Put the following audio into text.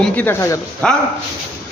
হুমকি দেখা গেল। হ্যাঁ।